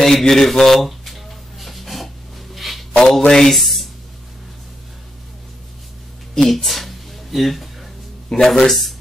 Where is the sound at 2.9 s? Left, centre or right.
Centre.